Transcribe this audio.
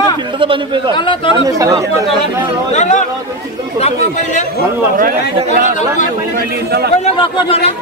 फिल्टरचं पाणी पितात. चला, चला, चला, दाखवा पहिले. पहिले दाखवा जरा.